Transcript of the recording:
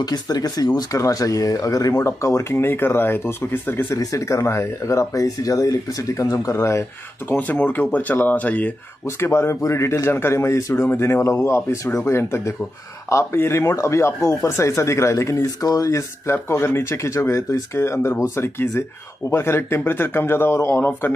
तो किस तरीके से यूज़ करना चाहिए, अगर रिमोट आपका वर्किंग नहीं कर रहा है तो उसको किस तरीके से रीसेट करना है, अगर आपका एसी ज़्यादा इलेक्ट्रिसिटी कंज्यूम कर रहा है तो कौन से मोड के ऊपर चलाना चाहिए, उसके बारे में पूरी डिटेल जानकारी मैं इस वीडियो में देने वाला हूँ। आप इस वीडियो को एंड तक देखो। आप ये रिमोट अभी आपको ऊपर से ऐसा दिख रहा है, लेकिन इसको इस फ्लैप को अगर नीचे खींचोगे तो इसके अंदर बहुत सारी कीज़ है। ऊपर खाली टेम्परेचर कम ज़्यादा और ऑन ऑफ करने।